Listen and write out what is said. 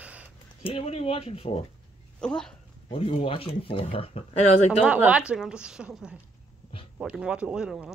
Tina, what are you watching for? What? What are you watching for? And I was like, don't I'm not look. watching, I'm just filming. I can watch it later when I'm